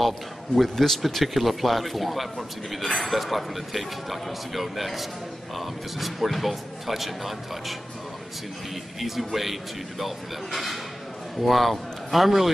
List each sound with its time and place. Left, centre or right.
0.6 s speech: centre
9.2 s a man's voice: centre